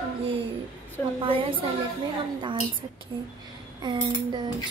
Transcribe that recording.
ये papaya salad में हम डाल सकें। एंड।